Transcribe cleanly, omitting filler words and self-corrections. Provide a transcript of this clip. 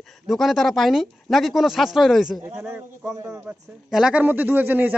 দোকানে তারা পায়নি, নাকি কোনো সাশ্রয় রয়েছে? এখানে কম দামে পাচ্ছে। এলাকার মধ্যে দু একজন নিয়েছে।